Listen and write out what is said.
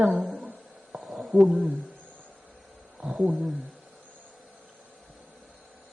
คุณ